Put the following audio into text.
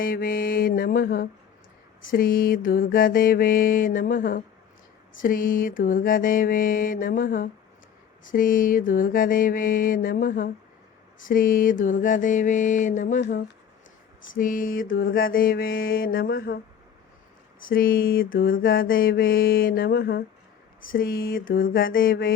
देवे नमः. श्री दुर्गादेवे नमः. श्री दुर्गादेवे नमः. श्री दुर्गादेवे नमः. श्री दुर्गादेवे नमः. श्री दुर्गादेवे नमः. श्री दुर्गादेवे नमः. श्री दुर्गादेवे नमः. श्री दुर्गादेवे.